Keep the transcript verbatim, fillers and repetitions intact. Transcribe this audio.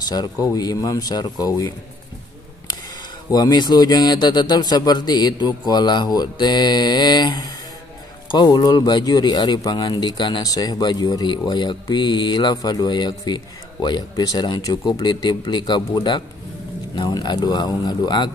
Sarkawi Imam Sarkawi. Wa mislu jeung eta tetep seperti itu qalahu teh qaulul Bajuri ari pangandikana Syekh Bajuri wa yakfi lafad wa yakfi wa yakfi sareng cukup litib lika budak naon adua ngadoa.